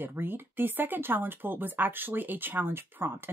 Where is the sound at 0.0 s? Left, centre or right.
Right.